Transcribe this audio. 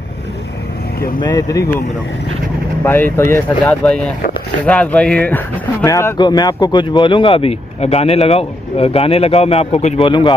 कि मैं इधर ही घूम रहा हूँ भाई। तो ये सजाद भाई हैं, सजाद भाई। मैं आपको कुछ बोलूँगा अभी, गाने लगाओ, गाने लगाओ, मैं आपको कुछ बोलूँगा।